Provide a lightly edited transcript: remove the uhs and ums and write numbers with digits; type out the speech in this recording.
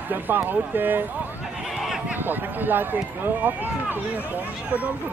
Giờ ba hỗ trợ bỏ cái kia la chơi cửa ốc cái cái này có nó.